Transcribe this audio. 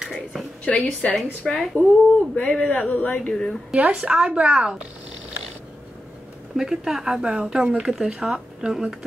Crazy. Should I use setting spray? Ooh, baby, that look like doo-doo. Yes, eyebrow. Look at that eyebrow. Don't look at the top. Don't look at the